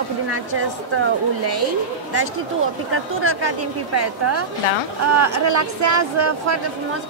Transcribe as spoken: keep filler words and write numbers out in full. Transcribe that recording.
Din acest ulei, dar știi tu, o picătură ca din pipetă, Da. Relaxează foarte frumos.